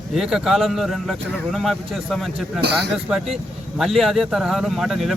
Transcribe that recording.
ఏకకాలంలో 2 లక్షల రుణమాఫీ చేస్తామని చెప్పిన కాంగ్రెస్ పార్టీ మళ్ళీ అదే తరహాలో మాట.